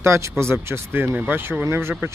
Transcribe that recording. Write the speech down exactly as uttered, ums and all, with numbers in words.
Тач по запчастини. Бачу, вони вже.